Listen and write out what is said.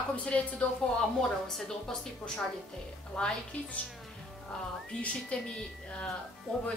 Ako mi se recept dopao, a mora vam se dopasti, pošaljite lajkić, pišite mi, obavezno.